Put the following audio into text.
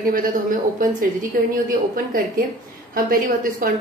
नहीं पड़ता, तो हमें ओपन सर्जरी करनी होती है। ओपन करके हम पहली बात तो इसको।